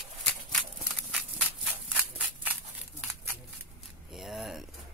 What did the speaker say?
Yan.